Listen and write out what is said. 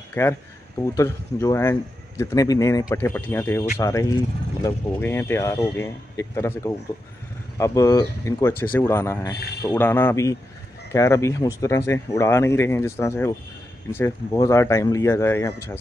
खैर कबूतर जो हैं जितने भी नए नए पट्ठे पट्टियाँ थे वो सारे ही मतलब हो गए हैं, तैयार हो गए हैं एक तरह से कहूँ तो। अब इनको अच्छे से उड़ाना है, तो उड़ाना अभी खैर अभी हम उस तरह से उड़ा नहीं रहे हैं जिस तरह से इनसे बहुत ज़्यादा टाइम लिया जाए या कुछ ऐसा।